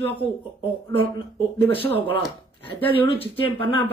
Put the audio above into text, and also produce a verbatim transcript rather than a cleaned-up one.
Dhimashada ogolaada. Haddaad odhan jirteen bannaan.